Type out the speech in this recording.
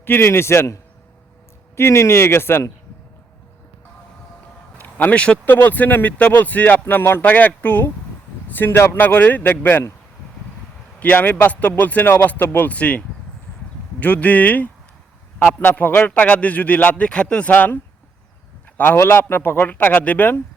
কিনে নিছেন, কিনে নিয়ে গেছেন। আমি সত্য বলছি না মিথ্যা বলছি, আপনার মনটাকে একটু চিন্তা ভাবনা করে দেখবেন কি আমি বাস্তব বলছি না অবাস্তব বলছি। যদি আপনার পকেটের টাকা দিয়ে যদি লাত্তি খাইতে চান, তাহলে আপনার পকেটের টাকা দেবেন।